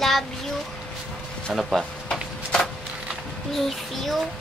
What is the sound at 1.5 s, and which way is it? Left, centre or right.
Speech, centre.